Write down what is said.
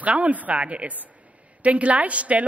Frauenfrage ist. Denn Gleichstellung